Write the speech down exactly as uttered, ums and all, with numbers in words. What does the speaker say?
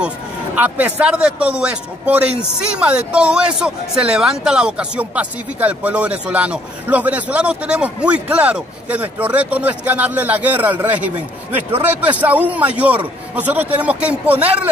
A pesar de todo eso, por encima de todo eso, se levanta la vocación pacífica del pueblo venezolano. Los venezolanos tenemos muy claro que nuestro reto no es ganarle la guerra al régimen. Nuestro reto es aún mayor. Nosotros tenemos que imponerle